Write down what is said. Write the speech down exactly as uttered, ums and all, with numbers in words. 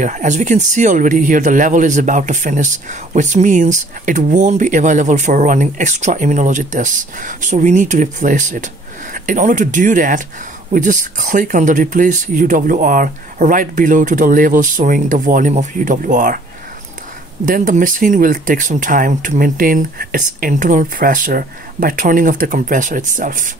As we can see already here, the level is about to finish, which means it won't be available for running extra immunology tests. So we need to replace it. In order to do that, we just click on the replace U W R right below to the label showing the volume of U W R. Then the machine will take some time to maintain its internal pressure by turning off the compressor itself.